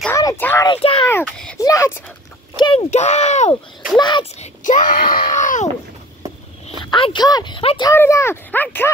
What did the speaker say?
Caught a Totodile! Let's fucking go! Let's go! I caught a Totodile! I caught.